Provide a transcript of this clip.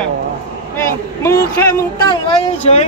แม่งมือแค่มึงตั้งไว้เฉย